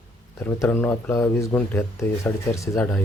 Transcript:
तर मित्रांनो, आपला 20 गुंठ्यात ते 450 झाडं आहेत.